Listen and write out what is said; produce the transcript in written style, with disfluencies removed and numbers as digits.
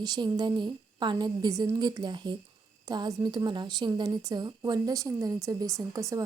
शेंगदाणे पाण्यात भिजवून घेतले आहेत. तर आज मी तुम्हाला वल्ल शेंगदाण्याचं बेसन कसं